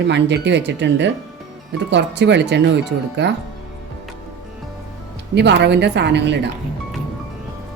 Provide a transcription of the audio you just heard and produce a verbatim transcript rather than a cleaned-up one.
മൺചട്ടി വെച്ചിട്ടുണ്ട്. എന്നിട്ട് കുറച്ച് വെളിച്ചെണ്ണ ഒഴിച്ചു കൊടുക്കുക. ഇനി വറവിന്റെ സാധനങ്ങളിടാം.